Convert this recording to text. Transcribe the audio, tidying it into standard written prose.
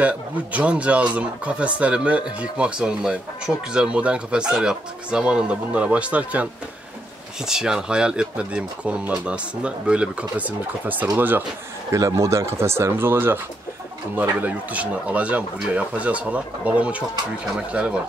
Bu cancağızım kafeslerimi yıkmak zorundayım. Çok güzel modern kafesler yaptık. Zamanında bunlara başlarken hiç yani hayal etmediğim konumlarda aslında böyle bir kafesler olacak. Böyle modern kafeslerimiz olacak. Bunları böyle yurt dışına alacağım, buraya yapacağız falan. Babamın çok büyük emekleri var.